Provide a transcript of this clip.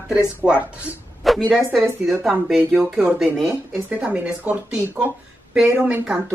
3/4. Mira este vestido tan bello que ordené. Este también es cortico, pero me encantó.